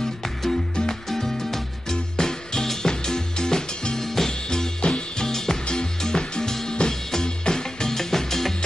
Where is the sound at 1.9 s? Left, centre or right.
Left.